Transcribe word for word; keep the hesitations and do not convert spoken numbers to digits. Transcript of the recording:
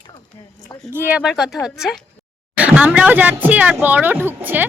গিয়ে আবার কথা হচ্ছে। আমরাও যাচ্ছি আর বড় ঢুকছে।